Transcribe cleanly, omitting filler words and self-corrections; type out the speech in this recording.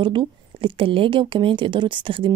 برضو للتلاجة، وكمان تقدروا تستخدموه.